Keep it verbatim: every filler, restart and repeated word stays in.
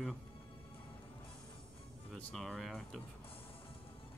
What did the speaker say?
If it's not already active.